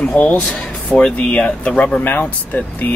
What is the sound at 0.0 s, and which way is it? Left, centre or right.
Speech, left.